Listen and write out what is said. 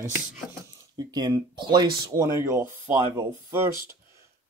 You can place one of your 501st.